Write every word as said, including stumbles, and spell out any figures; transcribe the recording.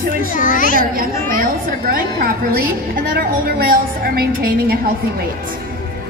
To ensure that our younger whales are growing properly and that our older whales are maintaining a healthy weight.